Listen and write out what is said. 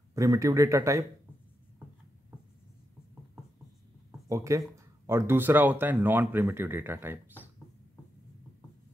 Primitive data type, okay, और दूसरा होता है non primitive data types.